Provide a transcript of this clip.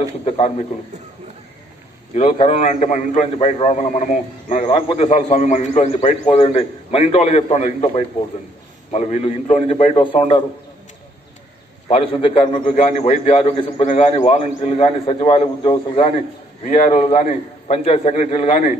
పారిశుద్ధ కార్మికులు. ఈరోజు కరోనా అంటే మనం ఇంట్లో నుంచి బయట రావడం వల్ల మనకు రాకపోతే చాలు స్వామి, మన ఇంట్లో నుంచి బయట పోదండి. మన ఇంట్లో వాళ్ళు చెప్తా ఉన్నారు ఇంట్లో బయట పోవద్దండి. మళ్ళీ వీళ్ళు ఇంట్లో నుంచి బయట వస్తూ ఉన్నారు. పారిశుద్ధ్య కార్మికులు కానీ, వైద్య ఆరోగ్య సిబ్బంది కానీ, వాలంటీర్లు కానీ, సచివాలయ ఉద్యోగస్తులు కానీ, విఆర్ఓలు కానీ, పంచాయత్ సెక్రటరీలు కానీ.